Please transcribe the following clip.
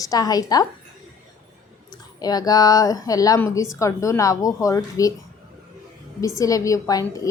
ಇಷ್ಟ ಆಯಿತಾ? ಇವಾಗ ಎಲ್ಲ ಮುಗಿಸ್ಕೊಂಡು ನಾವು ಹೊರಟ್ವಿ ಬಿಸಿಲೆ ವ್ಯೂ ಪಾಯಿಂಟ್.